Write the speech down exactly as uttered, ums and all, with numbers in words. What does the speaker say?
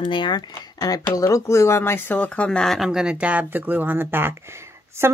There, and I put a little glue on my silicone mat. I'm gonna dab the glue on the back. Some